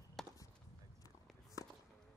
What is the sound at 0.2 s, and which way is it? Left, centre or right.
Chop, centre.